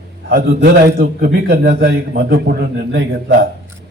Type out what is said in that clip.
हा जो दर आहे तो कमी करण्याचा एक महत्त्वपूर्ण निर्णय घेतला.